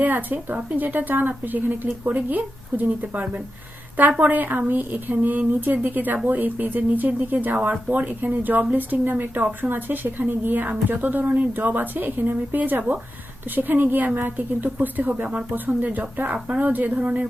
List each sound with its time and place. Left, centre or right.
0.0 s a woman's voice: right